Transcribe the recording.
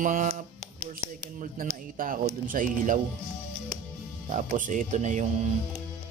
Mga 4 second molt na nakita ko dun sa ilaw. Tapos ito na yung